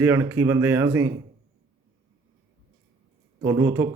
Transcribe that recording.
انکھی بندے ہاں اسیں۔ تہانوں اوتھوں۔